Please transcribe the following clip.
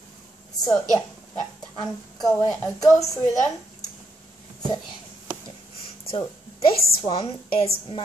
So yeah, I'm going to go through them. So this one is my